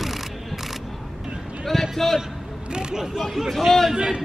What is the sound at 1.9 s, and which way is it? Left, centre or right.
Speech, centre.